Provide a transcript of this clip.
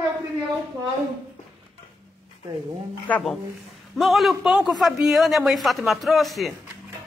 É o primeiro é o pão. Tá bom. Mãe, olha o pão que o Fabiano e a mãe Fátima trouxe.